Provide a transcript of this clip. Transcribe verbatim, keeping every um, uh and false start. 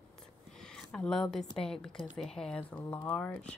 I love this bag because it has large